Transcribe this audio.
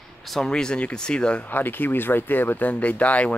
For some reason you can see the Hardy kiwis right there, but then they die when